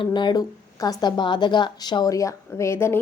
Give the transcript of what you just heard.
అన్నాడు కాస్త బాధగా శౌర్య. వేదని.